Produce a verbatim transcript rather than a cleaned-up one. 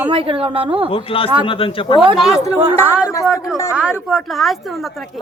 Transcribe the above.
అమాయకుడిగా ఉన్నాను. కోట్ల ఆస్తి ఉన్నదని చెప్పండి. కోట్లు ఆరు కోట్లు ఆరు కోట్ల ఆస్తి ఉంది అతనికి.